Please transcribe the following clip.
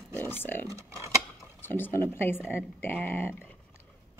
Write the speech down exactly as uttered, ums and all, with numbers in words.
So, so I'm just gonna place a dab.